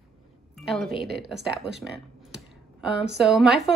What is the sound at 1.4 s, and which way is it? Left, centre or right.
Speech, right.